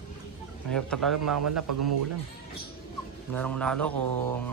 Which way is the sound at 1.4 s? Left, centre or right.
Right.